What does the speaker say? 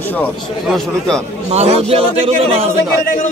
1600 টাকা। মাছ 2000 টাকার উপরে মাছ আছে।